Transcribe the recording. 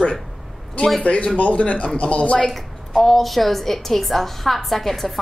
Great. Tina Fey's involved in it. I'm all set. Like all shows, it takes a hot second to